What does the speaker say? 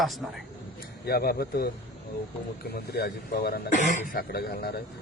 असणार आहे. याबाबत उपमुख्यमंत्री अजित पवारांना काही साकडं घालणार आहे.